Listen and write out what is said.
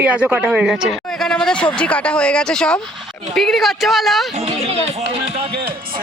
পেঁয়াজও কাটা হয়ে গেছে। এখানে আমাদের সবজি কাটা হয়ে গেছে সব। বিক্রি করছে বলো।